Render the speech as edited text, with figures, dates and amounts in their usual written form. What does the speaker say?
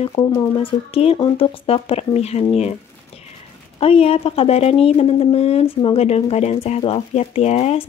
Aku mau masukin untuk stok permihannya. Oh ya, apa kabar nih teman-teman? Semoga dalam keadaan sehat walafiat ya.